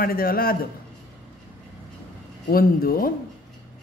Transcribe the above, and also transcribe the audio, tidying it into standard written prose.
ಮಾಡಿದ್ದೇವಲ್ಲ ಅದು ಒಂದು.